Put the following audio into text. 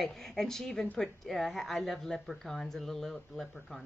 And she even put, I love leprechauns, a little leprechaun.